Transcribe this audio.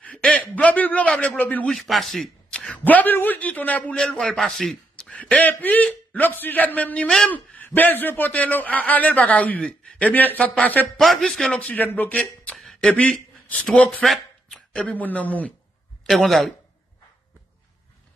E globil blan pa vle globil wouj pase. Globil wouj di tonnè boule l fò l pase. Epi, loksijèn menm li menm, bezwen pote l ale l pa ka rive. Ebyen, sa t pase, pa piske loksijèn bloke, epi stwok fèt, epi moun nan mouri. E konsa wi.